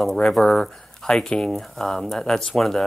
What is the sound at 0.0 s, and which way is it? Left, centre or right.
Speech, centre.